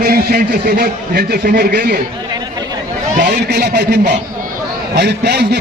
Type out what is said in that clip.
दिवशी यांच्या सोबत यांच्या समोर गेलो, जाहीर केला पाठिंबा आणि त्याच.